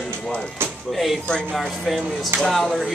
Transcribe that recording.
Hey, Frank Myers family, it's Tyler.